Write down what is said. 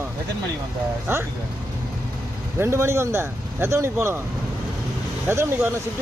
எத்தனை மணிக்கு வந்த? ஆ? 2 மணிக்கு வந்தேன். எத்தனை மணிக்கு போனோம்? எத்தனை மணிக்கு வரணும் ஷிஃப்ட்?